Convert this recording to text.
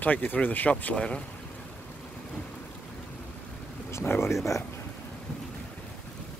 Take you through the shops later. There's nobody about.